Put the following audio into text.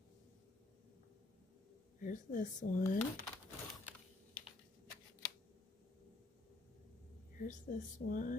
Here's this one. Here's this one.